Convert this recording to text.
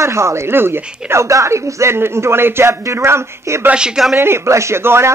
Hallelujah. You know, God even said in 28th chapter of Deuteronomy, he'll bless you coming in, he'll bless you going out.